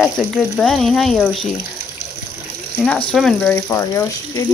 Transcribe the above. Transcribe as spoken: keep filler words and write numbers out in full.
That's a good bunny, huh, Yoshi? You're not swimming very far, Yoshi.